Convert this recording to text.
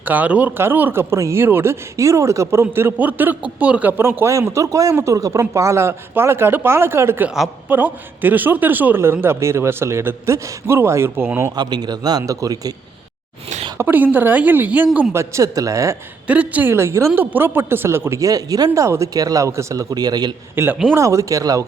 கரூர், கரூருக்கு அப்புறம் ஈரோடு, ஈரோடுக்கு அப்புறம் திருப்பூர், திருப்பூருக்கு அப்புறம் கோயம்புத்தூர், கோயம்புத்தூருக்கு அப்புறம் பாலக்காடு, பாலக்காடுக்கு அப்புறம் திருச்சூர், திருச்சூர்லேருந்து அப்படியே ரிவர்சல் எடுத்து குருவாயூர் போகணும் அப்படிங்கிறது தான் அந்த கோரிக்கை. அப்படி இந்த ரயில் இயங்கும் பட்சத்தில் திருச்சியில் இருந்து புறப்பட்டு செல்லக்கூடிய இரண்டாவது கேரளாவுக்கு செல்லக்கூடிய ரயில், இல்லை மூணாவது கேரளாவுக்கு.